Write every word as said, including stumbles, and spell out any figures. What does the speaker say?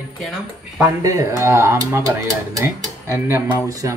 പണ്ട് ആ, അമ്മ പറയുമായിരുന്നേ, എന്റെ അമ്മ ഉഷ.